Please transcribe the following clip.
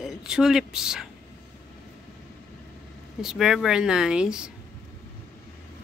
Tulips. It's very, very nice.